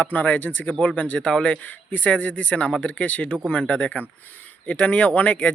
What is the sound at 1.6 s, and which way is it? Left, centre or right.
A man's voice, left.